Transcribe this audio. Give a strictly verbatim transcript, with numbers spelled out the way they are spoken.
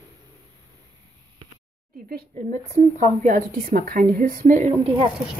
Die Wichtelmützen brauchen wir also diesmal keine Hilfsmittel, um die herzustellen.